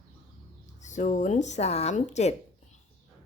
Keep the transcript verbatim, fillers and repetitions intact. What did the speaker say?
ศูนย์สามเจ็ด